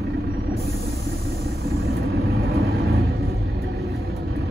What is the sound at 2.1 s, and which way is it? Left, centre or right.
Vehicle, right.